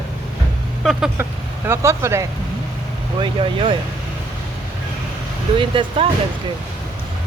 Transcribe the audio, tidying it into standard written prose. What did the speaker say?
Det var gott för dig. Oj, oj, oj. Du är inte stark, älskling.